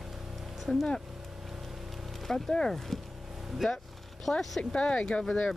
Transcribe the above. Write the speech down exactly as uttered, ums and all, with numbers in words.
It's in that right there. That plastic bag over there.